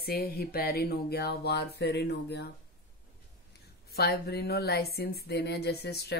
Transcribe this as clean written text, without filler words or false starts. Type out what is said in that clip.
जैसे हिपेरिन हो गया, वारफेरिन हो गया। फाइब्रिनोलाइसिन्स देने हैं जैसे